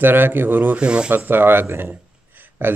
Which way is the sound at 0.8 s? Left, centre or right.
Centre.